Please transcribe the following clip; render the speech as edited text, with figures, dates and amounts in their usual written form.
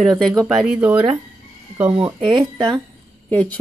Pero tengo paridoras como esta, que